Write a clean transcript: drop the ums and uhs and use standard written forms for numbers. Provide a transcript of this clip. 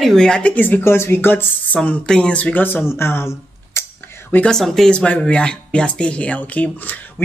Anyway, I think it's because we got some things, we got some things while we are stay here, okay?